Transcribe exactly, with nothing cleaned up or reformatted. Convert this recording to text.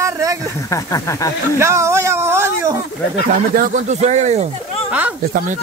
Regla. Ya va, ya va, odio. Te estás metiendo con tu suegra, yo. ¿Ah? Te estás metiendo.